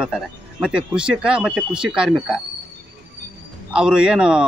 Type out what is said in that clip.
ಹೇಳ್ತಾರೆ. ಮತ್ತು ಕೃಷಿಕ ಮತ್ತು ಕೃಷಿ ಕಾರ್ಮಿಕ ಅವರು ಏನು.